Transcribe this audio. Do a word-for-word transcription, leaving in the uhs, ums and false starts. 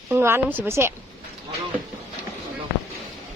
มันหวานน้ำสิบ่แซ่บ เอาลง